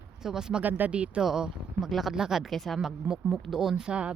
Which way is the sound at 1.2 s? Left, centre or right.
Centre.